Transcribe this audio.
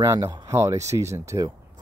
Around the holiday season too.